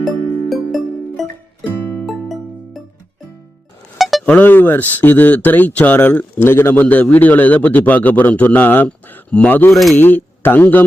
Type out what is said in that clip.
Hello viewers, இது திரைச்சாரல். இன்னைக்கு நம்ம இந்த வீடியோவில் எதை பற்றி பார்க்க போகிறோம் சொன்னால், மதுரை தங்கம்.